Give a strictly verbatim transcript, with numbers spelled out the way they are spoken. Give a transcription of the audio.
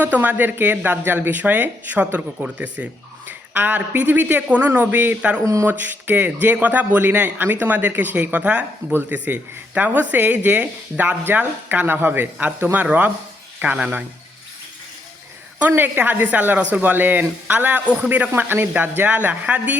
তোমাদেরকে দাজ্জাল বিষয়ে সতর্ক করতেছি। আর পৃথিবীতে কোনো নবী তার উম্মতকে যে কথা বলি নাই, আমি তোমাদেরকে সেই কথা বলতেছি। তা হচ্ছে এই যে দাজ্জাল কানা হবে আর তোমার রব কানা নয়। অন্য একটা হাদিস আল্লাহ রসুল বলেন, আলা উখবিরকমা আনি দাজ্জাল হাদি।